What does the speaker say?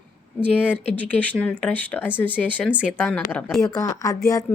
JR educational trust association, Seethanagaram. ఈ యొక్క ఆధ్యాత్మిక.